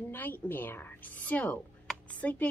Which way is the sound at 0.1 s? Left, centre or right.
Left.